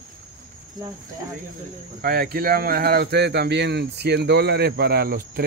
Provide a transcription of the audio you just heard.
Ay, aquí le vamos a dejar a ustedes también $100 para los tres.